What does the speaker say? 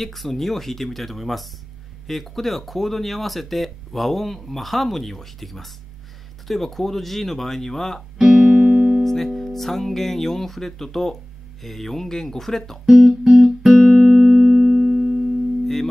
EX の2を弾いてみたいと思います。ここではコードに合わせて和音、ハーモニーを弾いていきます。例えばコード G の場合にはですね、3弦4フレットと4弦5フレット。